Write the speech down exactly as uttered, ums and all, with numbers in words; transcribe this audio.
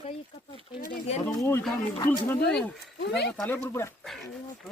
ಅದು ಈ ಥರ ನುಗ್ಗುಲ್ ತಲೆ ಬಿಡ್ಬಿಡ.